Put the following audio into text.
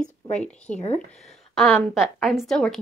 Right here. But I'm still working.